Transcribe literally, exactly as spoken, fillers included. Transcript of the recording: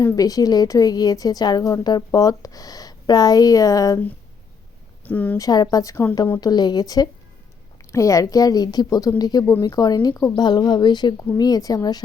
বেশি লেট হয়ে গিয়েছে, চার ঘন্টার পথ প্রায় সাড়ে পাঁচ ঘন্টা মতো লেগেছে এই আর কি। আর ঋদ্ধি প্রথম দিকে বমি করেনি, খুব ভালোভাবেই সে ঘুমিয়েছে। আমরা।